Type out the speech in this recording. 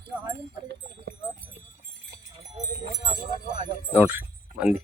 ನೋಡ್ರಿ ಮಂದಿ.